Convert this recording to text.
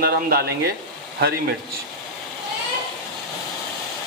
अंदर हम डालेंगे हरी मिर्च।